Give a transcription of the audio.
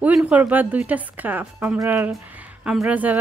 Win করবা দুইটা scarf. আমরা যারা।